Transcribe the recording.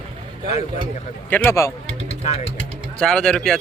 કેટલો ભાવ? 4000 રૂપિયા.